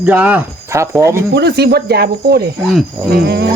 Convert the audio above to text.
ยา ครับผม ปู่ฤาษีบดยาบ่ปู่นี่ อืม